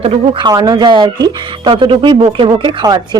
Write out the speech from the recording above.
যতটুকু খাওয়ানো যায় আর কি, ততটুকুই বকে বকে খাওয়াচ্ছি।